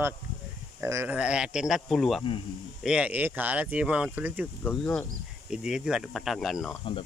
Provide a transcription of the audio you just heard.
වැටෙන්නත් පුළුවන්. ඒ කාල සීමාව තුළදී ගොවියෝ ඉදිරියේදී වැඩ පටන් ගන්නවා. හොඳයි.